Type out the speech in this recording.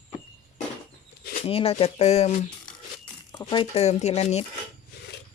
นี้เราจะเติม ค่อยๆเติมทีละนิด